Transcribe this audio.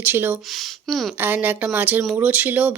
ছিল, অ্যান্ড একটা মাছের মুড়ো ছিল।